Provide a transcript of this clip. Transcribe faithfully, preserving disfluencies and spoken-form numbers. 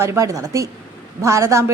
പരിപാടി നടത്തി. ഭാരതാംബ.